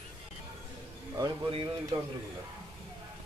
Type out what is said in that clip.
அவன் இப்போ ஒரு 20 கிட்ட வந்துருக்குங்க.